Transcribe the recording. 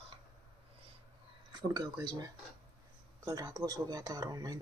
उठ गया गाइस मैं, कल रात को सो गया था अराउंड 9।